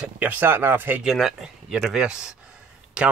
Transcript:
Your sat nav head unit, your reverse